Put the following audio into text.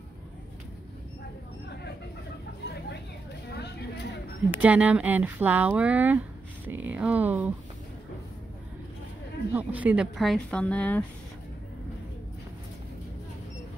Denim and flower. Let's see. Oh, I don't see the price on this.